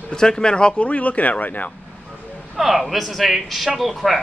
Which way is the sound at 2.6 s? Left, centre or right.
Centre.